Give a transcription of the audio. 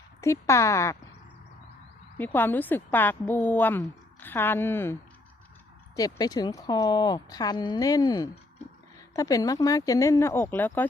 ที่ปาก มีความรู้สึกปากบวม คัน เจ็บไปถึงคอ คันแน่น ถ้าเป็นมากๆจะแน่นหน้าอกแล้วก็